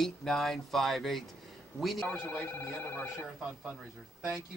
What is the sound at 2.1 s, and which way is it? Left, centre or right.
Speech, left.